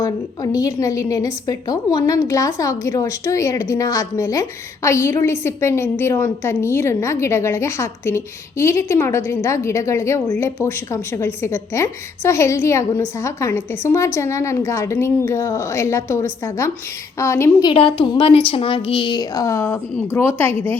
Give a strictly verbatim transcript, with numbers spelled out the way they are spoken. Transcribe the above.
ನೀರಿನಲ್ಲಿ ನೆನೆಸ್ಬಿಟ್ಟು ಒಂದೊಂದು ಗ್ಲಾಸ್ ಆಗಿರೋ ಅಷ್ಟು ಎರಡು ದಿನ ಆದಮೇಲೆ ಆ ಈರುಳ್ಳಿ ಸಿಪ್ಪೆ ನೆಂದಿರೋ ಅಂಥ ನೀರನ್ನು ಗಿಡಗಳಿಗೆ ಹಾಕ್ತೀನಿ. ಈ ರೀತಿ ಮಾಡೋದ್ರಿಂದ ಗಿಡಗಳಿಗೆ ಒಳ್ಳೆ ಪೋಷಕಾಂಶಗಳು ಸಿಗುತ್ತೆ. ಸೊ ಹೆಲ್ದಿಯಾಗೂ ಸಹ ಕಾಣುತ್ತೆ. ಸುಮಾರು ಜನ ನಾನು ಗಾರ್ಡನಿಂಗ್ ಎಲ್ಲ ತೋರಿಸಿದಾಗ ನಿಮ್ಮ ಗಿಡ ತುಂಬಾ ಚೆನ್ನಾಗಿ ಗ್ರೋತ್ ಆಗಿದೆ.